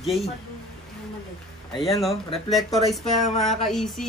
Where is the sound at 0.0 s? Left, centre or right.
Centre.